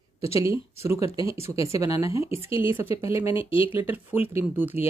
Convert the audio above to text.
तो चलिए शुरू करते हैं इसको कैसे बनाना है। इसके लिए सबसे पहले मैंने 1 litre full cream दूध लिया।